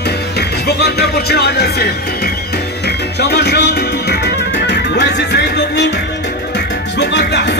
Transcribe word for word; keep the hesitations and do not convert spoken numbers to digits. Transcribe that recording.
Ji bo xatirê Burçin ailesi. Şabaşa Veysi Seyitoğlu ji bo xatirê.